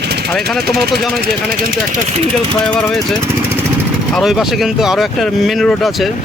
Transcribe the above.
আর এখানে তোমরা তো জানোই যে এখানে কিন্তু একটা সিঙ্গেল ফ্লাইওভার হয়েছে, আর ওই পাশে কিন্তু আরও একটা মেন রোড আছে।